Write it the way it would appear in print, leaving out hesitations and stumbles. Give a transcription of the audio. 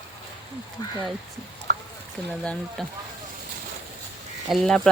കായ്ക്കുന്നതാണ് കേട്ടോ. എല്ലാ.